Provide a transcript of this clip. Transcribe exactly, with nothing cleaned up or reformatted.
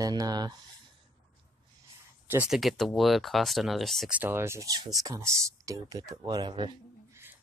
Then, uh, just to get the wood cost another six dollars, which was kinda stupid, but whatever.